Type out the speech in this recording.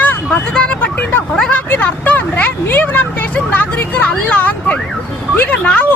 ಮತದಾನ ಪಟ್ಟಿಯಿಂದ ಹೊರಗೆ ಹಾಕಿದ ಅರ್ಥ ಅಂದ್ರೆ ನೀವು ನಮ್ಮ ದೇಶದ ನಾಗರಿಕರು ಅಲ್ಲ ಅಂತ ಹೇಳಿ. ಈಗ ನಾವು.